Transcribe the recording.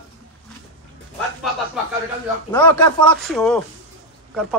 Vai pra sua casa que é melhor. Não, eu quero falar com o senhor. Quero falar.